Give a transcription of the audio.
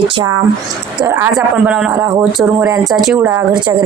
इच्छा. तर आज आपण बनवणार आहोत चुरमुऱ्यांचा चिवडा घरच्या घरी.